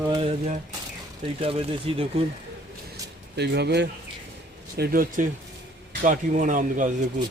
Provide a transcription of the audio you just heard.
যায়। এইটা বেঁধেছি দেখুন এইভাবে। এটা হচ্ছে কাটিমন আম গাছ দেখুন।